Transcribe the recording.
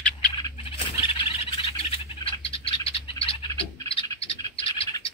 (no speech)